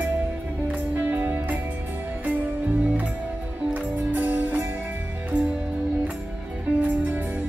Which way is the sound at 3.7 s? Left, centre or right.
Right.